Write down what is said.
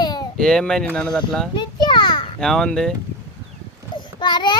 ఏమై నిన్ను అన్నది అట్లా? నిత్య. ఏముంది? అరే.